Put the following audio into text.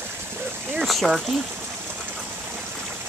There's Sharky.